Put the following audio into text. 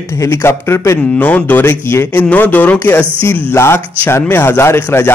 Helicopter पे 9 दौरे किए। इन 9 दौरों के 80,96,000 अखराजात।